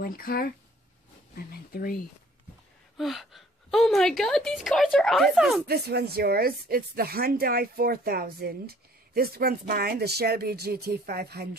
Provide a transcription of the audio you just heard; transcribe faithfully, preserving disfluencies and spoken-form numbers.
One car? I'm in three. Oh, oh my god, these cars are awesome! This, this, this one's yours. It's the Hyundai four thousand. This one's mine, the Shelby G T five hundred.